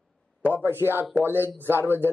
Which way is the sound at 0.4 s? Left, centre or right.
Right.